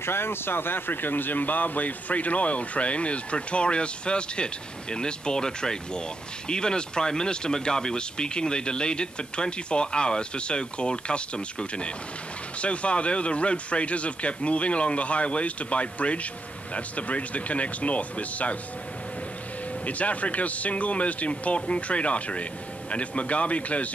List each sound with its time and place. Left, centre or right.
0.0 s speech: left
19.8 s speech: left